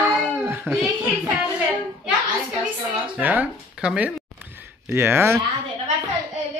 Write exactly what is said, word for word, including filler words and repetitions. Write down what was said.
Vi er ikke helt færdige med den. Ja, vi skal lige se den. Ja, kom ind. Ja. Ja, det er der i hvert fald øh,